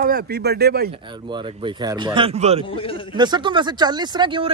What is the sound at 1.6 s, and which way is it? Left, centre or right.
Speech, centre.